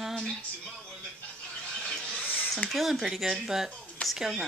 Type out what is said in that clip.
So I'm feeling pretty good, but scale's not.